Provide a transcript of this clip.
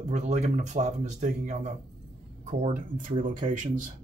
Where the ligament flavum is digging on the cord in three locations.